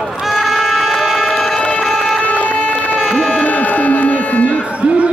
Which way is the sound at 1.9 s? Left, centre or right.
Centre.